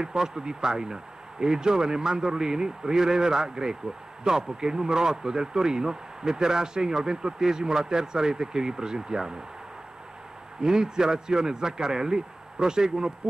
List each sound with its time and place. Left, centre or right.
0.0 s a man's voice: centre
10.6 s a man's voice: centre